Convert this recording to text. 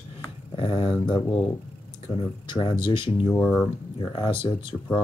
and that will kind of transition your assets, your